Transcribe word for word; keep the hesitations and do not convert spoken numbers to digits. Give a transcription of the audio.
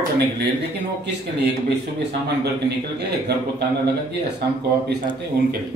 करने के लिए, लेकिन वो किसके लिए कि भाई सुबह सामान भर के निकल गए, घर को ताला लगा दिया, शाम को वापस आते हैं, उनके लिए।